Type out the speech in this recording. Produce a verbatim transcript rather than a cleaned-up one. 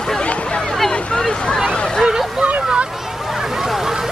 Hey, dat is mooi, man.